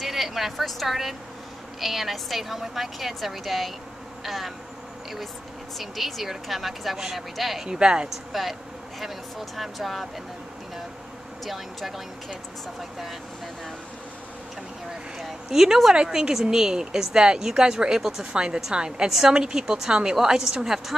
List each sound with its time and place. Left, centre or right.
0.0 s a woman's voice: centre
4.2 s insect: centre
5.8 s a woman's voice: centre
7.6 s a woman's voice: centre
8.3 s a woman's voice: centre
11.4 s a woman's voice: centre
15.1 s a woman's voice: centre